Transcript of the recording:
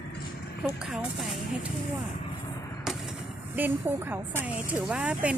คลุกเคล้าไปให้ทั่ว ดินภูเขาไฟถือว่าเป็น